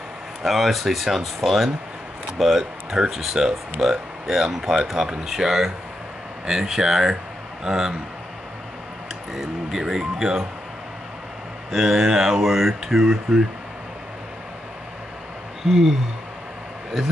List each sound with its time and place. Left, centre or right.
0.4 s speech: centre
9.3 s speech: centre
11.7 s speech: centre